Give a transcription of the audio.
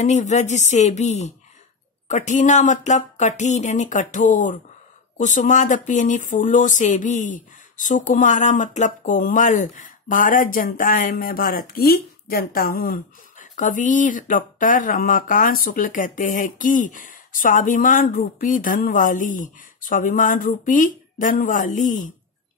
यानी व्रज से भी, कठिना मतलब कठिन यानी कठोर, कुसुमादपि यानी फूलों से भी, सुकुमारा मतलब कोमल, भारत जनता है, मैं भारत की जनता हूँ। कवि डॉक्टर रमाकांत शुक्ल कहते हैं कि स्वाभिमान रूपी धन वाली, स्वाभिमान रूपी धन वाली।